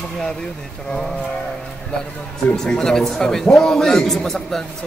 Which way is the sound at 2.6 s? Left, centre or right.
Centre.